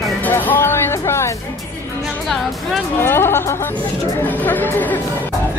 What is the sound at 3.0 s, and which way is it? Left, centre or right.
Speech, left.